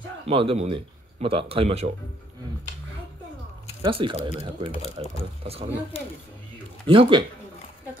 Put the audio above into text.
まあでもね、また買いましょう。安いからやな、100円とかで買えるからな。助かるな。 200円ですよ。 200円。だ。